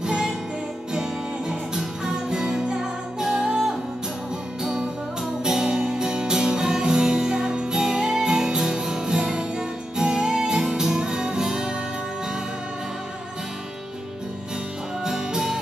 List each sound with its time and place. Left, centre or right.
0.0 s music: centre
1.5 s music: centre
5.4 s music: centre
15.0 s music: centre